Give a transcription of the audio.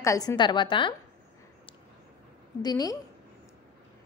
కలిసిన తర్వాత దీన్ని